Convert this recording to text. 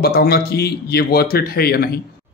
बताऊंगा कि ये वर्थ it है या नहीं।